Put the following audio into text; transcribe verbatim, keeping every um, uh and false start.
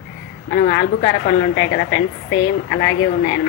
మనం ఆల్బుకార పండ్లు ఉంటాయి కదా ఫ్రెండ్స్, సేమ్ అలాగే ఉన్నాయన్నమాట.